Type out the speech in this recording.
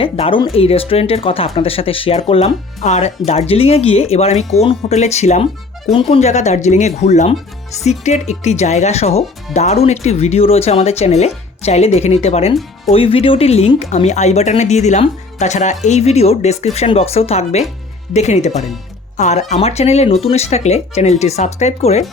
দারুণ এই রেস্টুরেন্টের কথা আপনাদের সাথে শেয়ার করলাম। আর দার্জিলিংয়ে গিয়ে এবার আমি কোন হোটেলে ছিলাম, কোন কোন জায়গা দার্জিলিংয়ে ঘুরলাম, সিক্রেট একটি জায়গা সহ দারুণ একটি ভিডিও রয়েছে আমাদের চ্যানেলে, চাইলে দেখে নিতে পারেন। ওই ভিডিওটির লিঙ্ক আমি আই বাটনে দিয়ে দিলাম, তাছাড়া এই ভিডিও ডেসক্রিপশন বক্সেও থাকবে, দেখে নিতে পারেন। আর আমার চ্যানেলে নতুন এসে থাকলে চ্যানেলটি সাবস্ক্রাইব করে।